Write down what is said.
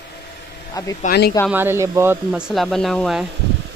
अभी पानी का हमारे लिए बहुत मसला बना हुआ है।